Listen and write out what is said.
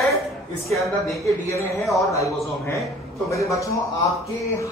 इसके अंदर देखिए डीएनए है और राइबोसोम है। तो मेरे बच्चों आपके।